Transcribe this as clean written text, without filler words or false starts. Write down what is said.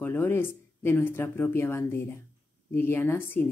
Colores de nuestra propia bandera. Liliana Cine.